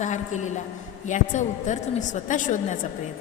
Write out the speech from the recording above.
आहार केलेला? याचं उत्तर तुम्ही स्वतः शोधण्याचा प्रयत्न.